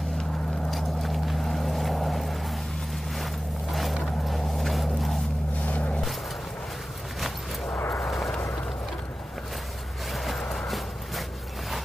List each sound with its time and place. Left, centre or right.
0.7 s vehicle: centre
3.7 s vehicle: centre
5.7 s vehicle: left
8.1 s a sound: centre
10.1 s vehicle: centre